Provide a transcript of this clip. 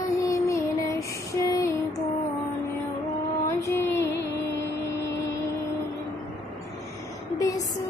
من الشيطان الرجيم. بسم.